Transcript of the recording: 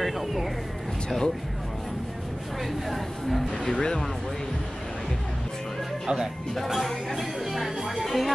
Very helpful. Tote? If you really want to wait, then I guess it's fine. Okay, that's fine. They